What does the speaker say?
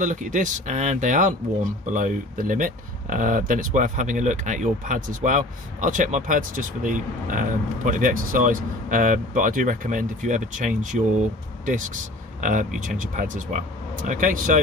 A look at your discs and they aren't worn below the limit, then it's worth having a look at your pads as well. I'll check my pads just for the point of the exercise, but I do recommend if you ever change your discs, you change your pads as well. Okay, so.